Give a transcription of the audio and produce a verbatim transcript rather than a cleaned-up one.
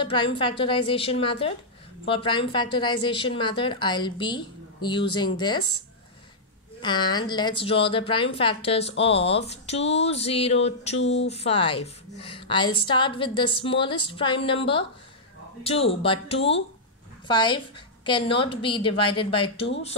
Prime factorization method. For prime factorization method, I'll be using this. And let's draw the prime factors of two zero two five. I'll start with the smallest prime number, two, but two, five cannot be divided by two. So